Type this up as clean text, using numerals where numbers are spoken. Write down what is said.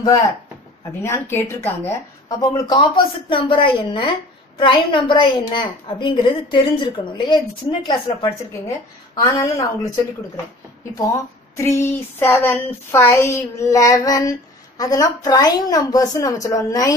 Number அப்படின்னு கேட்டிருக்காங்க. அப்போ உங்களுக்கு காம்போசிட் நம்பரா என்ன, பிரைம் நம்பரா என்ன அப்படிங்கிறது தெரிஞ்சிருக்கணும் இல்லையா? இது சின்ன கிளாஸ்ல படிச்சிருக்கீங்க, ஆனாலும் நான் உங்களுக்கு சொல்லி கொடுக்குறேன். இப்போ 3, 7, 5, 11 அதெல்லாம் பிரைம் நம்பர்ஸ் நம்ம சொல்லுவோம். 9.